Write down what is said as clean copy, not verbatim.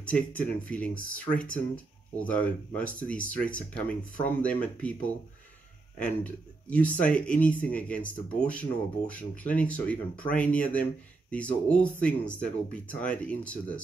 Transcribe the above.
Protected and feeling threatened, although most of these threats are coming from them at people. And you say anything against abortion or abortion clinics or even pray near them, these are all things that will be tied into this.